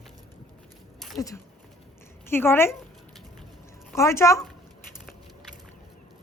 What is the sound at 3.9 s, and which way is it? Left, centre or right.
Speech, centre.